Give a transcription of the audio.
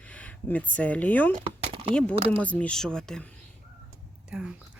міцелію і будемо змішувати. Так.